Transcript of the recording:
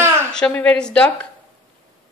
Show me where is duck.